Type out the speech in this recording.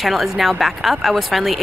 Channel is now back up. I was finally